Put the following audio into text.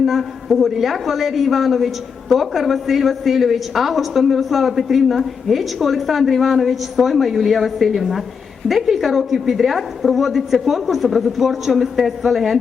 Погоріляк Валерій Іванович, Токар Василь Васильович, Агоштон Мирослава Петрівна, Гичко Олександр Іванович, Сойма Юлія Васильівна. Декілька років підряд проводиться конкурс образотворчого мистецтва «Легенди.